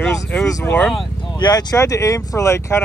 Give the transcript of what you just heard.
It was warm. Hot. Oh, yeah, I tried to aim for like kind